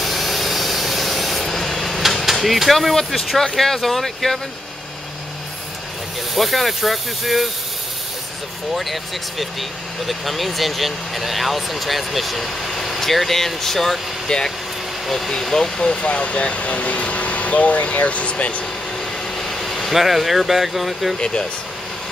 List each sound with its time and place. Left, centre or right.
0.0 s vehicle: centre
3.3 s speech: centre
6.3 s speech: centre
8.7 s speech: centre; by 18.3 s left
19.3 s speech: centre